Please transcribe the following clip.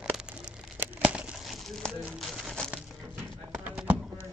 I finally got the card.